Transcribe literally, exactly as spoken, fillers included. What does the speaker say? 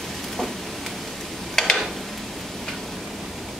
(no speech)